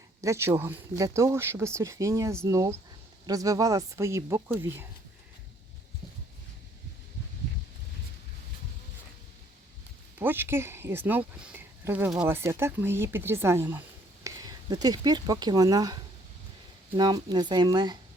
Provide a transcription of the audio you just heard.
Для чого? Для того, щоб сурфінія знов розвивала свої бокові почки і знов розвивалася. Так ми її підрізаємо до тих пір, поки вона нам не займе.